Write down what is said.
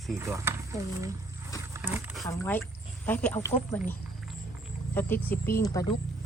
สี่ตัว เออ เอาขังไว้ ไปเอากบวันนี้ สติ๊กสิปิ้งปลาดุก